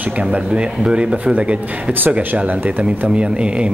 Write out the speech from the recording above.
Ember bőrébe, főleg egy szöges ellentéte, mint amilyen én.